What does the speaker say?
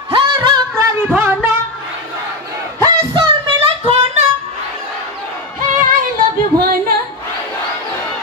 हे राम्ररी भन, हे शर्मिला कोन, हे I love you भन।